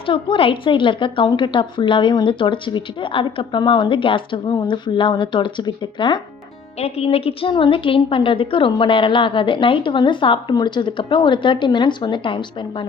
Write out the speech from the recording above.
ஸ்டவ்க்கும் right சைடில் இருக்க counter top ஃபுல்லாகவே வந்து தொடச்சி விட்டுட்டு அதுக்கப்புறமா வந்து கேஸ் ஸ்டவ்வும் வந்து ஃபுல்லாக வந்து தொடச்சி விட்டுக்கிறேன். எனக்கு இந்த கிச்சன் வந்து க்ளீன் பண்ணுறதுக்கு ரொம்ப நேரம்லாம் ஆகாது. நைட்டு வந்து சாப்பிட்டு முடிச்சதுக்கப்புறம் ஒரு 30 மினிட்ஸ் வந்து டைம் ஸ்பெண்ட்.